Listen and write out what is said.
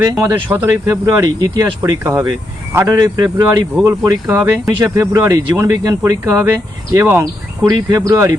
আমাদের 17ই ফেব্রুয়ারি ইতিহাস পরীক্ষা হবে, 18ই ফেব্রুয়ারি ভূগোল পরীক্ষা হবে, 19শে ফেব্রুয়ারি জীবনবিজ্ঞান পরীক্ষা হবে এবং 20 ফেব্রুয়ারি।